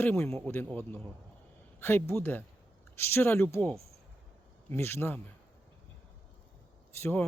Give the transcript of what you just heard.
Підтримуємо один одного. Хай буде щира любов між нами. Всього.